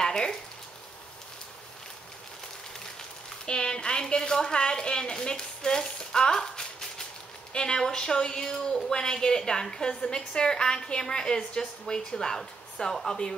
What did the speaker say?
Batter. And I'm going to go ahead and mix this up, and I will show you when I get it done because the mixer on camera is just way too loud. So I'll be